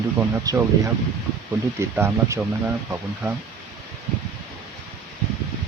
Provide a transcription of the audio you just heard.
ทุกคนครับโชคดีครับขอบคุณที่ติดตามรับชมนะครับ ขอบคุณครับ